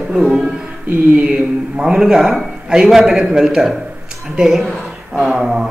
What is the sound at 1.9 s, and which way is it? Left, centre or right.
Speech, centre.